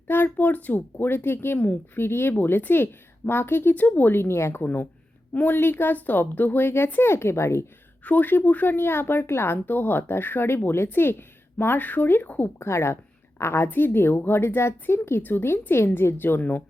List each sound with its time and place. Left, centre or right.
0.1 s speech: left
1.5 s speech: left
2.0 s speech: left
2.3 s speech: left
4.6 s speech: left
8.0 s speech: left
12.5 s speech: left
13.7 s speech: left